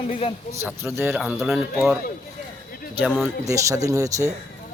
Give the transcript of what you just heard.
ছাত্রদের আন্দোলনের পর যেমন দেশ স্বাধীন হয়েছে,